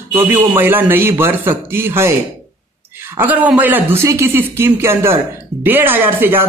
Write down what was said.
तो भी वो महिला नहीं भर सकती है। अगर वो महिला दूसरी किसी स्कीम के अंदर 1,500 से ज्यादा।